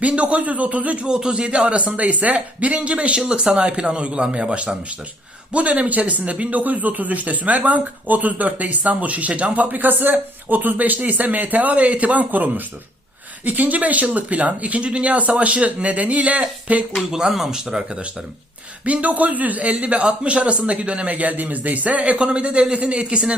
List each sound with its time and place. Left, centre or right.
0.0 s a man's voice: right
1.0 s a man's voice: centre
17.1 s speech: centre
18.9 s a man's voice: right